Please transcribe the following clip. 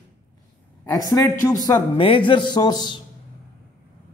X-ray tubes are major source.